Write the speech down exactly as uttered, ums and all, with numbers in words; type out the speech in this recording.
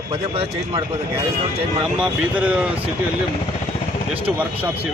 ಪದೇ ಪದೇ change ಮಾಡ್ಕೋದು, ಗ್ಯಾರೇಜ್ನವ್ರು change. ನಮ್ಮ ಬೀದರ್ ಸಿಟಿಯಲ್ಲಿ ಎಷ್ಟು ವರ್ಕ್ಶಾಪ್ಸ್ ಇವೆ?